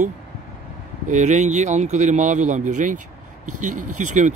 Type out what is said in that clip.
Rengi anladığım kadarıyla mavi olan bir renk. 200 km.